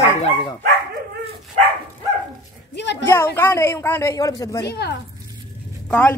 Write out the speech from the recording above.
அப்படிதான். ஜீவா, உன் கால் வை, உன் கால் வை. எவ்வளவு பேசுறது பாரு. கால்.